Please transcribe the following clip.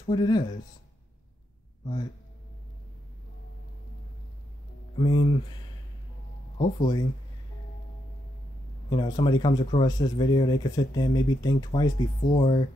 What it is. But, I mean, hopefully, you know, somebody comes across this video, they could sit there and maybe think twice before.